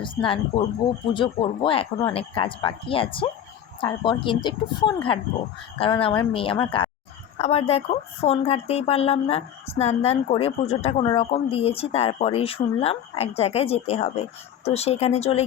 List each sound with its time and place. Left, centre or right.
0.0 s speech: left